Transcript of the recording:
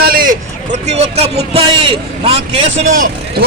ప్రతి ఒక్క ముద్దాయి నా కేసును.